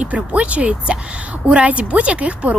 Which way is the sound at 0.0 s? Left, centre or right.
Right.